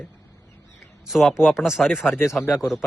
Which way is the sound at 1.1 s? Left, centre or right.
Centre.